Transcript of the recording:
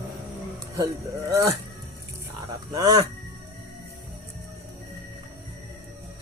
Hala. Sarap na.